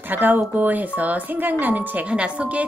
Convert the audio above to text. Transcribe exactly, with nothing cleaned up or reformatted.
다가오고 해서 생각나는 책 하나 소개해.